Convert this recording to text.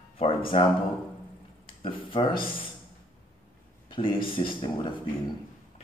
For example, the first place system would have been